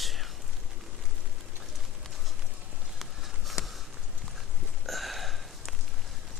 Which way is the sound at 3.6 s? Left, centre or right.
Left.